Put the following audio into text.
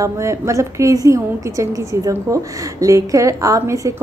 मैं मतलब क्रेज़ी हूँ किचन की चीज़ों को लेकर। आप में से।